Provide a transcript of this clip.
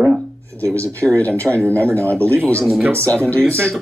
There was a period, I'm trying to remember now, I believe it was in the mid-70s.